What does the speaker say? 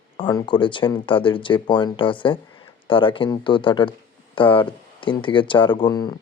Earn করেছেন তাদের যে পয়েন্টটা আছে তারা কিন্তু তার 3 থেকে 4 গুণ।